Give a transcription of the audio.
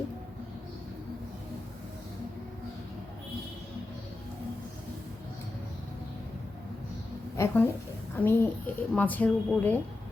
এখন আমি মাছের উপরে